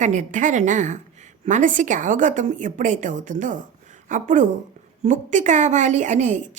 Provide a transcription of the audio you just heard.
నిర్ధారణ మనసుకి అవగతం ఎప్పుడైతే అవుతుందో అప్పుడు ముక్తి కావాలి అనే.